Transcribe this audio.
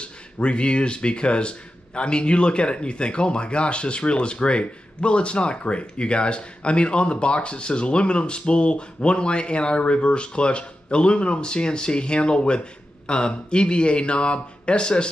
Reviews because, I mean, you look at it and you think, oh my gosh, this reel is great. Well, it's not great, you guys. I mean, on the box it says aluminum spool, one-way anti-reverse clutch, aluminum CNC handle with EVA knob, SS.